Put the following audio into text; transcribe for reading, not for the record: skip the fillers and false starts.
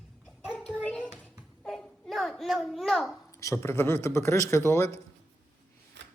Туалет. No, no, no. Що, придавив тебе кришкою туалет?